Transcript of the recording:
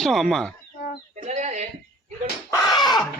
అమ్మా.